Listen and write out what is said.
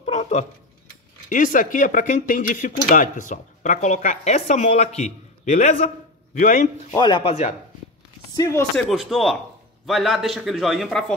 Pronto, ó. Isso aqui é para quem tem dificuldade, pessoal, para colocar essa mola aqui, beleza? Viu aí? Olha, rapaziada, se você gostou, ó, vai lá, deixa aquele joinha para